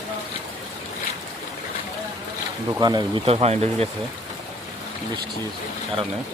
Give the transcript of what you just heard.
দোকানের ভিতর পানি ঢুকে গেছে বৃষ্টির কারণে।